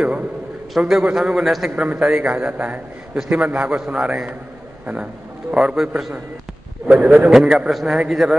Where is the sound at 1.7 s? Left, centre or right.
Right.